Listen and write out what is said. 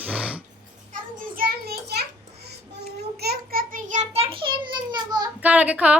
আমি দুজন মিশে মুখে পিজাটা খেয়ে নেবো। কার আগে খাওয়া?